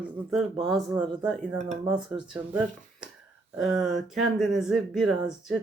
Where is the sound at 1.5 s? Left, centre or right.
Right.